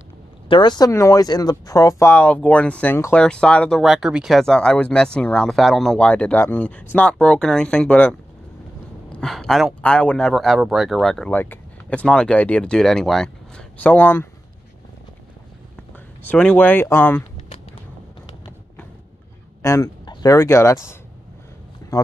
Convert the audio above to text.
There is some noise in the profile of Gordon Sinclair's side of the record because I was messing around with that. I don't know why I did that. I mean, it's not broken or anything, but I would never ever break a record. Like, it's not a good idea to do it anyway. So anyway, and there we go. That's.